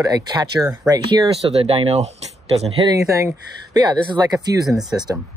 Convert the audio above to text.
Put a catcher right here so the dyno doesn't hit anything. But yeah, this is like a fuse in the system.